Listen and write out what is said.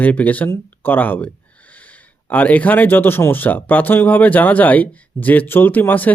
Verification করা হবে। আর এখানে যত সমস্যা, প্রাথমিকভাবে জানা যায় যে চলতি মাসের